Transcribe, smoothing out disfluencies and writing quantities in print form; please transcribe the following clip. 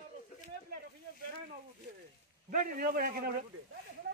Battery.